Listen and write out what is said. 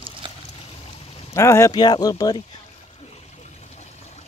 I'll help you out, little buddy.